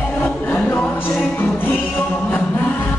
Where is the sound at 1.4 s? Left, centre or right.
Left.